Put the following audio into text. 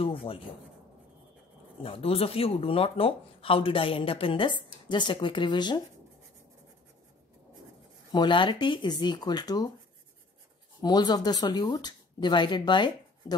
Volume. Now, those of you who do not know, how did I end up in this? Just a quick revision. Molarity is equal to moles of the solute divided by the